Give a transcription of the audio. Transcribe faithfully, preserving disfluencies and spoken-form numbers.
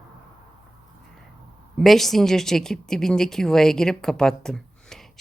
beş zincir çekip dibindeki yuvaya girip kapattım.